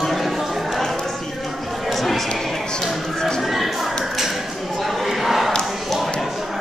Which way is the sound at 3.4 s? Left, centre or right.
Centre.